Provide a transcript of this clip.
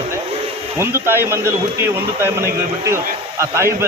ಒಂದು ತಾಯಿ ಮನೆಯಲ್ಲಿ ಹುಟ್ಟಿ ಒಂದು ತಾಯಿ ಮನೆಗೆ ಬಿಟ್ಟು ಆ ತಾಯಿ.